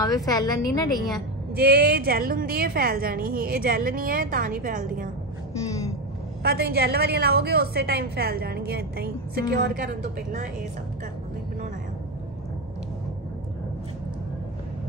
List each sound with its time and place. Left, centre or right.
0.0 s a woman's voice: centre
1.5 s a woman's voice: right
6.4 s a woman's voice: right